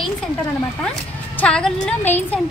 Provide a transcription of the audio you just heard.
Main centre అనమాట. చాగల్లులో main centre.